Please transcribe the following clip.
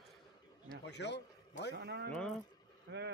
Voy yo? ¿Voy? No, no, no. No.